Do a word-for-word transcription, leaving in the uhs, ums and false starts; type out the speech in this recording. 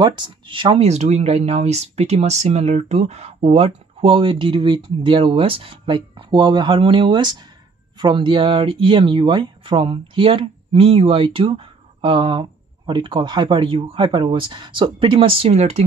What Xiaomi is doing right now is pretty much similar to what Huawei did with their O S, like Huawei Harmony O S from their E M U I, from here M I U I to uh, what it called Hyper U, Hyper O S. So pretty much similar thing.